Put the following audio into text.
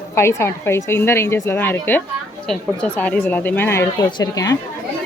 575. So இந்த ரேஞ்சஸில் தான் இருக்குது. ஸோ எனக்கு பிடிச்ச சாரீஸ் எல்லாத்தையுமே நான் எடுத்து வச்சுருக்கேன்.